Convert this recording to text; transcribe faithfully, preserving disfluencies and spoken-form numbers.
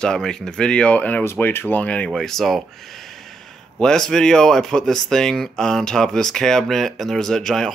Stop making the video, and it was way too long anyway. So last video I put this thing on top of this cabinet, and there's that giant